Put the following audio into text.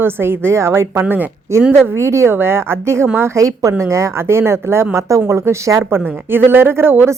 செய்து அவாய்ட் பண்ணுங்க. இந்த வீடியோவை அதிகமாக ஹைப் பண்ணுங்க. அதே நேரத்தில் மற்றவங்களுக்கும் ஷேர் பண்ணுங்க. இதில் இருக்கிற ஒரு